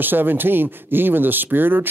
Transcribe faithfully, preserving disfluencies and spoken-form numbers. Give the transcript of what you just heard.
seventeen, even the Spirit of